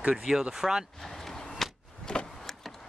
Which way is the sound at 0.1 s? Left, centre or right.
Centre.